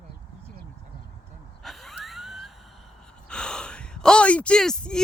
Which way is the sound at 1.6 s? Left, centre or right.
Centre.